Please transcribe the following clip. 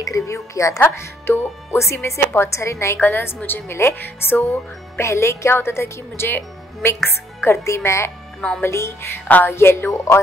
एक रिव्यू किया था, तो उसी में से बहुत सारे नए कलर्स मुझे मिले। सो पहले क्या होता था कि मुझे मिक्स करती मैं नॉर्मली येलो और